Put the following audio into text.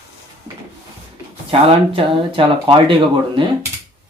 చాలా అంటే చాలా చాలా క్వాలిటీగా కూడా ఉంది.